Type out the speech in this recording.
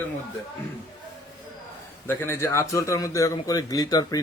মধ্যে দেখেন, এই যে আঁচলটার মধ্যে এরকম করে গ্লিটার প্রিন্ট।